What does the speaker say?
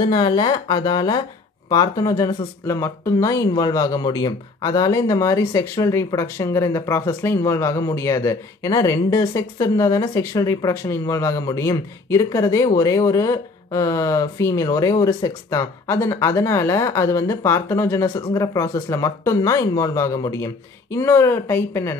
அதனால் பார்த்தனோஜெனசிஸில் மட்டும்தான் இன்வால்வ் ஆக முடியும். அதால் இந்த மாதிரி செக்ஷுவல் ரீப்ரொடக்ஷனுங்கிற இந்த ப்ராசஸில் இன்வால்வ் ஆக முடியாது. ஏன்னா ரெண்டு செக்ஸ் இருந்தால் தானே sexual reproduction involve ஆக முடியும். இருக்கிறதே ஒரே ஒரு ஃபீமேல், ஒரே ஒரு செக்ஸ் தான். அதனால் அது வந்து பார்த்தனோஜெனசிஸ்ங்கிற ப்ராசஸில் மட்டும்தான் இன்வால்வ் ஆக முடியும். இன்னொரு டைப் என்னென்னா